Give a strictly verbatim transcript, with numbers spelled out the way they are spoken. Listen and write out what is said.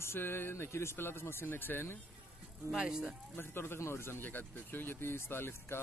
Ε, ναι, κυρίως οι πελάτες μας είναι ξένοι, που Μάλιστα. μέχρι τώρα δεν γνώριζαν για κάτι τέτοιο, γιατί στα αλλιευτικά.